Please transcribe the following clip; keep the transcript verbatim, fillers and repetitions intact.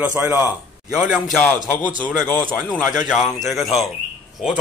了甩了，要两瓢，超哥做那个蒜蓉辣椒酱，这个头。货。